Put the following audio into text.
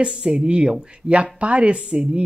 Cresceriam e apareceriam.